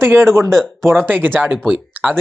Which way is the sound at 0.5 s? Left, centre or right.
Centre.